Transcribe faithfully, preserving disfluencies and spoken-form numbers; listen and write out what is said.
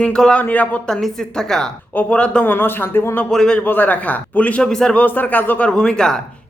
শৃঙ্খলা ও নিরাপত্তা নিশ্চিত থাকা, অপরাধ দমন ও শান্তিপূর্ণ পরিবেশ বজায় রাখা, পুলিশ ও বিচার ব্যবস্থার কার্যকর ভূমিকা।